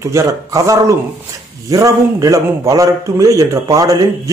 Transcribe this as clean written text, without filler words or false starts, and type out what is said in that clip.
துயர கதறலும் இரவும் நிலமும் வளரட்டுமே என்ற பாடலின்.